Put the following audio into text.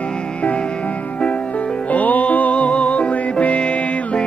Only believe.